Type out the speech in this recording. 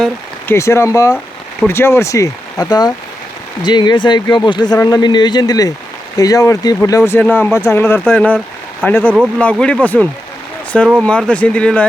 केशर आंबा पुढच्या वर्षी आता जे इंगळे साहेब किंवा भोसले सरांना मी नियोजन दिले, ह्याच्यावरती पुढल्या वर्षी यांना आंबा चांगला धरता येणार. आणि आता रोप लागवडीपासून सर्व मार्गदर्शन दिलेलं आहे.